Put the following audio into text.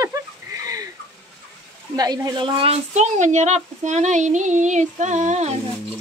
La ilaha illallah, langsung menyerap ke sana ini, Ustaz.